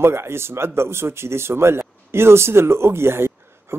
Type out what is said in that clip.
Magac iyo sumcad baa usoo jiiday Somaliland, iyadoo sida la og yahay.